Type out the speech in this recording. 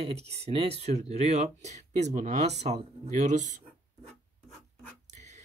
Etkisini sürdürüyor. Biz buna salgın diyoruz.